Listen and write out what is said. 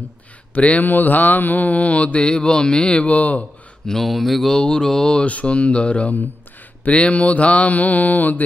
Premodhamo Devameva Nomi Gauro Sundaram Premodhamo.